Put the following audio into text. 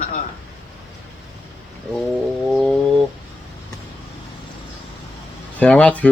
เออ โอ้ แสดงว่าถื